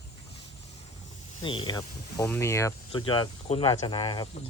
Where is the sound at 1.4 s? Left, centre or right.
Centre.